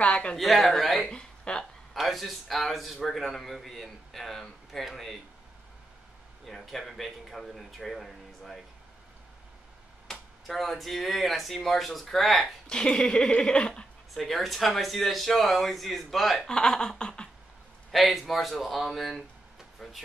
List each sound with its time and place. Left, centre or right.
0.0 s a sound: left
0.4 s speech: centre
1.0 s a sound: centre
2.0 s speech: centre
6.4 s speech: centre
10.0 s speech: centre
12.6 s speech: centre
14.1 s speech: centre
16.4 s speech: centre
17.9 s speech: centre